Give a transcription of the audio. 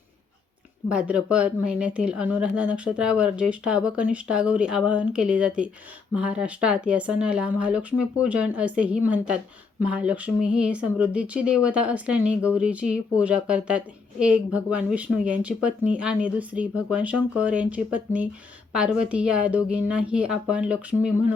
भाद्रपद महिन्यातील अनुराधा नक्षत्रावर ज्येष्ठा व कनिष्ठा गौरी आवाहन केले जाते. महाराष्ट्रात या सणाला महालक्ष्मी पूजन असेही म्हणतात. महालक्ष्मी ही समृद्धीची देवता असल्याने गौरीची पूजा करतात. एक भगवान विष्णू यांची पत्नी आणि दुसरी भगवान शंकर यांची पत्नी पार्वती या दोघींनाही आपण लक्ष्मी म्हणून.